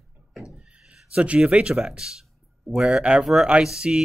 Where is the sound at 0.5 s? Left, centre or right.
Centre.